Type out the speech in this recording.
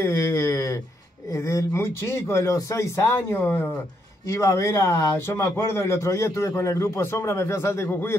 Desde muy chico, de los 6 años, iba a ver a... Yo me acuerdo, el otro día estuve con el grupo Sombra, me fui a Salta y Jujuy.